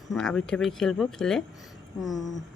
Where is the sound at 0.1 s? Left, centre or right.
Centre.